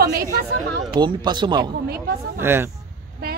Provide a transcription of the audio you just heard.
Comer e passa mal. Come e passa mal. Comer e passa mal. É.